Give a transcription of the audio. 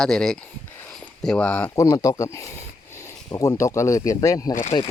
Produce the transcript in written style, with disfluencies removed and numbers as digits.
แต่เล็ก แต่ว่าก้นมันตกครับ พอก้นตกก็เลยเปลี่ยนเป็นนะครับใส่